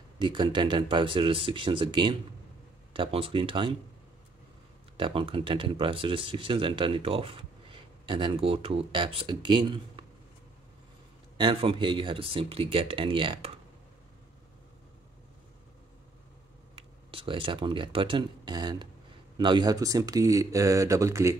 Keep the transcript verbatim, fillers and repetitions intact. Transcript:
the content and privacy restrictions again. Tap on screen time, tap on content and privacy restrictions and turn it off, and then go to apps again. And from here you have to simply get any app. So I tap on get button, and now you have to simply uh, double click.